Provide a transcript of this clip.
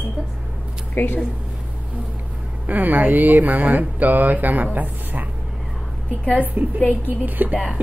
Gracious. Because they give it to the.